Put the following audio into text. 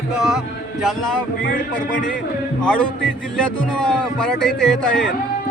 जालना, बीड, परभणी 38 जिल्ह्यातून मराठे इथे येत आहेत.